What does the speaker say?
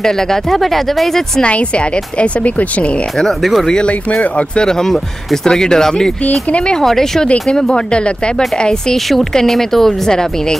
डर लगा था, but otherwise it's nice यार, ऐसा भी कुछ नहीं है। है ना। देखो रियल लाइफ में अक्सर हम इस तरह की डरावनी देखने में, हॉरर शो देखने में बहुत डर लगता है, बट ऐसे शूट करने में तो ज़रा भी नहीं।